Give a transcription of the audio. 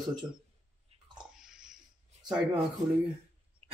सोचो, साइड में आँख खुली हुई है।